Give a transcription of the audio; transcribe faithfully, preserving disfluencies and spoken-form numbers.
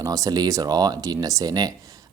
နော်ဆယ့်လေးဆိုတော့ဒီနှစ်ဆယ်နဲ့